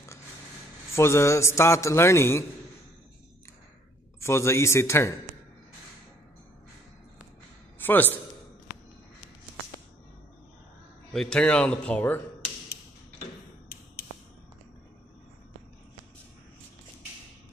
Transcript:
For the start learning for the EC turn. First, we turn on the power.